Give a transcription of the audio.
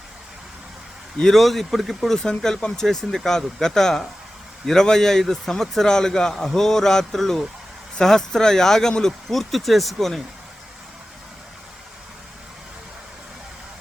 ఈరోజు ఇప్పటికిప్పుడు సంకల్పం చేసింది కాదు. గత 25 సంవత్సరాలుగా అహోరాత్రులు సహస్ర యాగములు పూర్తి చేసుకొని.